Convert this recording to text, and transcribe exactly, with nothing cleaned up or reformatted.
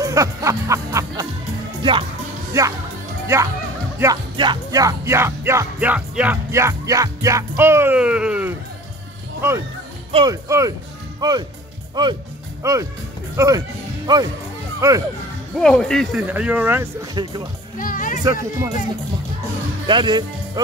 Yeah, yeah, yeah, yeah, yeah, yeah, yeah, yeah, yeah, yeah, yeah, yeah, yeah. Oh, oi, oi, oi, oi, oi, oi, oi, oi, oi. Whoa, easy. Are you all right? It's okay, come on. It's okay, come on, let's go. Come on. Daddy.